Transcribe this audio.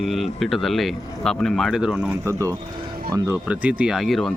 ಪೀಠದಲ್ಲಿ ಸ್ಥಾಪನೆ ಮಾಡಿದರು ಅನ್ನುವಂಥದ್ದು ಒಂದು ಪ್ರತೀತಿಯಾಗಿರುವಂಥ.